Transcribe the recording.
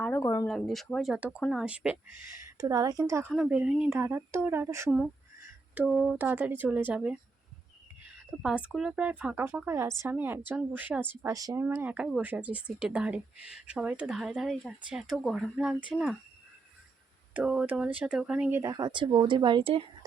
আরও গরম লাগছে, সবাই যতক্ষণ আসবে। তো দাদা কিন্তু এখনও বেরোয়নি, দাদার তো আরও সুমো, তো তাড়াতাড়ি চলে যাবে। তো বাসগুলো প্রায় ফাঁকা ফাঁকাই আছে, আমি একজন বসে আছি পাশে, আমি মানে একাই বসে আছি সিটের ধারে, সবাই তো ধারে ধারেই যাচ্ছে, এত গরম লাগছে না। তো তোমাদের সাথে ওখানে গিয়ে দেখা হচ্ছে বৌদির বাড়িতে।